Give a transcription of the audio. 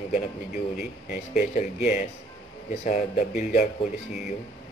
Ganap ni Julie, yung special guest dyan sa The Villar Coliseum.